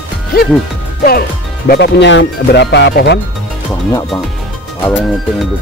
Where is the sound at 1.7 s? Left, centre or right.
Left.